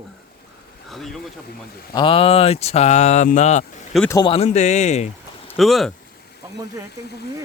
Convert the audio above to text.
나는 이런 거 잘 못 만져. 아, 참나. 여기 더 많은데. 여러분. 빵 먼저 해, 땡고기.